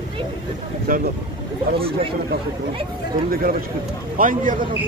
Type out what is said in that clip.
Serdar. Arabayı gelsene kalk. Önündeki araba çıktı. Hangi yerde kalktı?